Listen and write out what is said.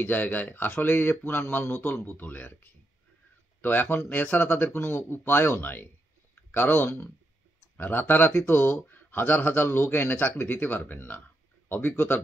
জায়গায়। আসলে এই যে পুরান মাল নতুন বোতলে আর কি। তো এখন এছাড়া তাদের কোনো উপায়ও নাই, কারণ রাতারাতি তো হাজার হাজার লোক এনে চাকরি দিতে পারবেন না, অভিজ্ঞতার।